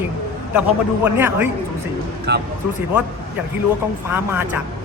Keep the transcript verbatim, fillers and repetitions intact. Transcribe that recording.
แต่พอมาดูวันเนี้ยเฮ้ยสูสี ครับ สูสีเพราะอย่างที่รู้ว่าก้องฟ้ามาจาก